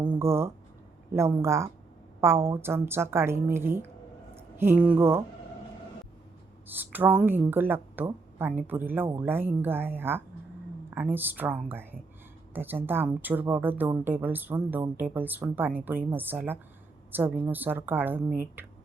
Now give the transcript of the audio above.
लवंगा, पाव चमचा काळी मिरी, हिंग. स्ट्रॉंग हिंग लागतो पाणीपुरीला, ओला हिंग आहे हा आणि स्ट्रॉंग आहे. त्याच्यानंतर आमचूर powder 2 tablespoon, 2 tablespoon panipuri मसाला, चवीनुसार काळं मीठ.